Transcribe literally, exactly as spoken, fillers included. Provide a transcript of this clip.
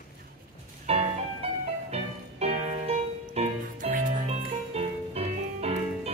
(no speech)